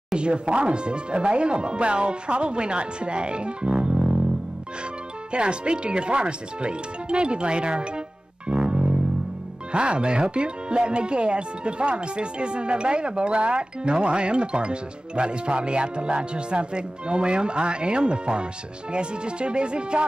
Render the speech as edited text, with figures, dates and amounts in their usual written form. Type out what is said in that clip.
Is your pharmacist available? Well, probably not today. Can I speak to your pharmacist, please? Maybe later. Hi, may I help you? Let me guess, the pharmacist isn't available, right? No, I am the pharmacist. Well, he's probably out to lunch or something. No, ma'am, I am the pharmacist. I guess he's just too busy to talk.